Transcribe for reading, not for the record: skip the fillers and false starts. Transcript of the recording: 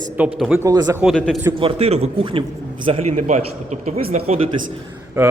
Тобто ви коли заходите в цю квартиру, ви кухню взагалі не бачите. Тобто ви знаходитесь.